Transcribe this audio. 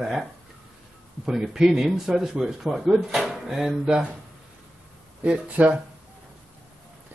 That. I'm putting a pin in, so this works quite good, and it